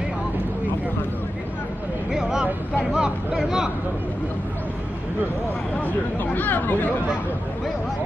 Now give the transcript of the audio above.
没有了，干什么？干什么？没有了。